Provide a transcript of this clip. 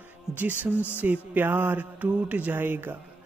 जिस्म से प्यार टूट जाएगा।